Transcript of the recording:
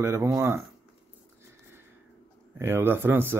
Galera, vamos lá. É o da França.